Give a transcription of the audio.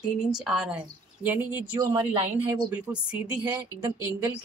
3 inch आ रहा है। यानी ये जो हमारी लाइन है वो बिल्कुल सीधी है, एकदम एंगल।